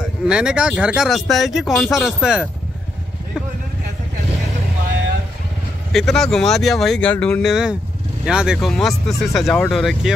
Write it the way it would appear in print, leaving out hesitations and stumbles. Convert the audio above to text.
मैंने कहा घर का रास्ता है कि कौन सा रास्ता है, इतना घुमा दिया भाई घर ढूंढने में। यहाँ देखो मस्त से सजावट हो रखी है।